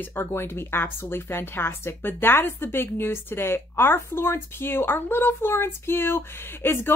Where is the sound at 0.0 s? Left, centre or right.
Left.